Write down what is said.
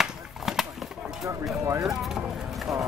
It's not required.